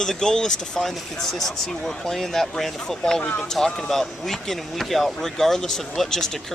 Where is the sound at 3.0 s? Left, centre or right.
Centre.